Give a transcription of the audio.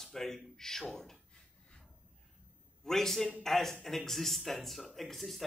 Very short. Racing as an existential.